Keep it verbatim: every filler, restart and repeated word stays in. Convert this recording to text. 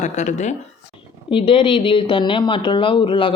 മറക്കരുത്. ഇതേ രീതിയിൽ തന്നെ മറ്റുള്ള ഉരുളകൾ.